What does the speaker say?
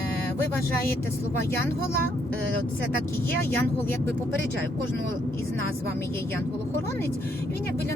Ви вважаєте слова Янгола, це так і є. Янгол якби попереджає, кожного із нас з вами є янгол-охоронець, він якби для